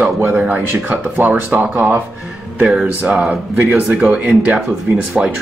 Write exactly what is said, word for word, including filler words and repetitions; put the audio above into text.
About whether or not you should cut the flower stalk off. There's uh, videos that go in depth with Venus flytrap.